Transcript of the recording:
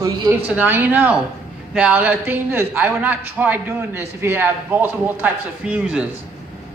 So now you know. Now the thing is, I will not try doing this if you have multiple types of fuses.